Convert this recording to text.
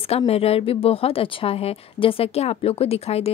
इसका मिरर भी बहुत अच्छा है, जैसा कि आप लोग को दिखाई दे।